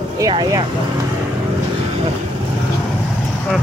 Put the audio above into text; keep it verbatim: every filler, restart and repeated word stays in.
Iya, iya.